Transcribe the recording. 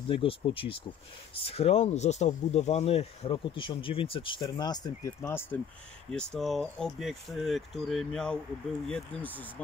Jednego z pocisków. Schron został wbudowany w roku 1914-15. Jest to obiekt, który był jednym z